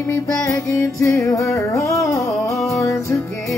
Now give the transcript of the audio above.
Me back into her arms again.